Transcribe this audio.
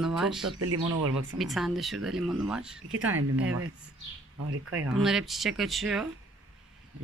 Var. Çok tatlı limonu var baksana. Bir tane de şurada limonu var. İki tane limon var. Evet. Harika ya. Bunlar hep çiçek açıyor.